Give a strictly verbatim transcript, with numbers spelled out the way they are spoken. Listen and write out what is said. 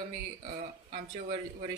मी आमचे वर वरिष्ठ.